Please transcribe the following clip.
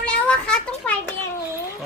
แล้วว่าเขาต้องไปเป็นอย่างนี้